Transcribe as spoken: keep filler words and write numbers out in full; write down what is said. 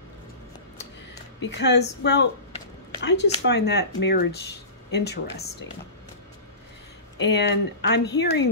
Because, well, I just find that marriage interesting. And I'm hearing